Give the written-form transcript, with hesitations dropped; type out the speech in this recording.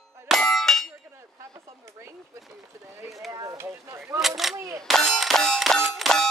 I know you said you were gonna have us on the range with you today, and Yeah. you did not do it. Well, then we.